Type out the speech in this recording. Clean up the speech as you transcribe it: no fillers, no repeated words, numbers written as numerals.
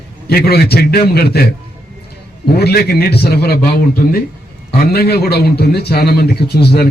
ఇక్కడ ఒక check dam కడితే ఊర్లోకి నీటి సరఫరా బాగుంటుంది, అందంగా కూడా ఉంటుంది, చాలా మందికి చూసేదానికి.